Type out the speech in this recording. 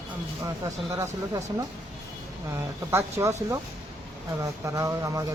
Passenger আসলো, পেছনে একটা বাচ্চাও ছিল। এবার তারা আমার।